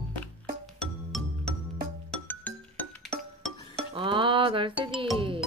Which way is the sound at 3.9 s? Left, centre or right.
Centre.